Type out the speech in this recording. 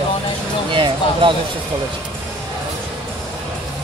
Nie, od razu wszystko leci.